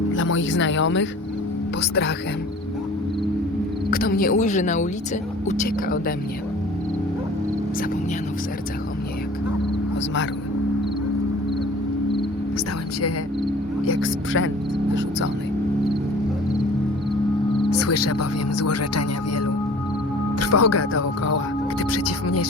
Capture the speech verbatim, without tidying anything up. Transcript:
Dla moich znajomych postrachem. Kto mnie ujrzy na ulicy, ucieka ode mnie. Zapomniano w sercach o mnie jak o zmarłym. Stałem się jak sprzęt wyrzucony. Słyszę bowiem złorzeczenia wielu. Trwoga dookoła, gdy przeciw mnie.